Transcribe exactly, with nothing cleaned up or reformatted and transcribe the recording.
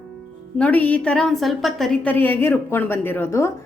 ನೋಡಿ, ಈ ಥರ ಒಂದು ಸ್ವಲ್ಪ ತರಿ ತರಿಯಾಗಿ ರುಬ್ಕೊಂಡು ಬಂದಿರೋದು.